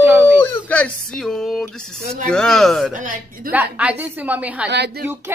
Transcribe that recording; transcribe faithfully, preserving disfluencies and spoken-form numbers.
You guys see, oh, this is Like good. This, and I do like this. That I did see mommy hand. And I did- You.